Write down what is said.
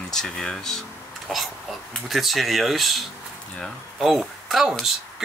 Niet serieus. Och, moet dit serieus? Ja. Oh, trouwens.